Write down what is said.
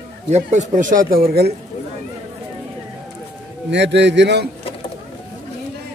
FS Prasad அவர்கள் நேற்றைய தினம்.